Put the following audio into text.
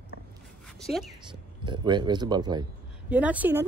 See it? Where's the butterfly? You're not seeing it.